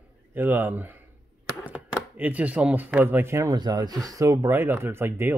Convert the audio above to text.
It just almost floods my cameras out. It's just so bright out there. It's like daylight.